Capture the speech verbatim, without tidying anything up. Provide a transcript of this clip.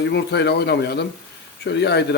Yumurtayla oynamayalım. Şöyle yaydıralım.